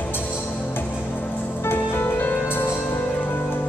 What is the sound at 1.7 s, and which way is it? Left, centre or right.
Music, left.